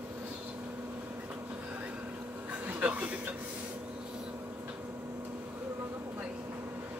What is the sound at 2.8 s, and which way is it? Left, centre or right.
Speech, right.